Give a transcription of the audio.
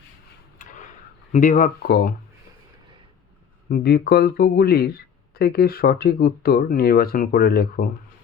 বিভাগ ক, বিকল্পগুলির থেকে সঠিক উত্তর নির্বাচন করে লেখো।